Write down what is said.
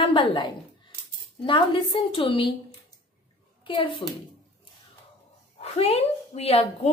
Number line. Now listen to me carefully. When we are